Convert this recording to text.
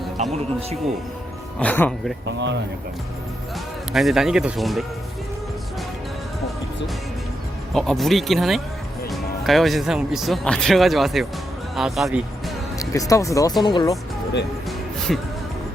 나무로 좀 쉬고. 아, 그래? 강화하는 약간. 아니, 근데 난 이게 더 좋은데. 어, 입수? 어, 아, 물이 있긴 하네? 네, 이마. 가여우신 사람 있어? 아, 들어가지 마세요. 아, 까비. 이렇게 스타벅스 너가 쏘는 걸로? 그래.